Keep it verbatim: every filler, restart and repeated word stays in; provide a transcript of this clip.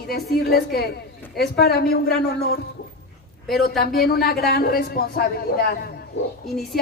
Y decirles que es para mí un gran honor, pero también una gran responsabilidad. Iniciar.